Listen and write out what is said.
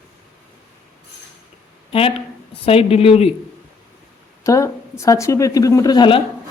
At site delivery. तर 700 रुपये cubic metre झाला.